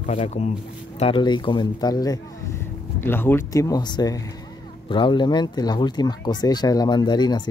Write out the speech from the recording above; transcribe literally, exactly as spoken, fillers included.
Para contarle y comentarle los últimos, eh, probablemente las últimas cosechas de la mandarina.